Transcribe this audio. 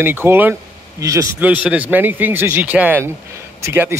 Any coolant, you just loosen as many things as you can to get this.